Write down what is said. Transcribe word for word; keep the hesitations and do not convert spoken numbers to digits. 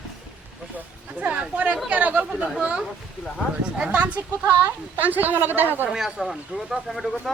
আচ্ছা, পরে কেরা গল্প করবো? তানসিক কোথায়? তানসিক আমার লগে দেখা করো। ঢুকো তো, ফ্যামে ঢুকো তো।